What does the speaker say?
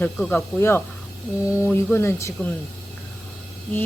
될 것 같고요. 이거는 지금 이